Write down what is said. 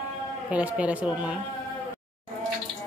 Beres-beres rumah.